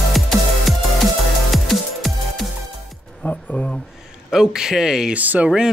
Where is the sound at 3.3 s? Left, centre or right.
Centre.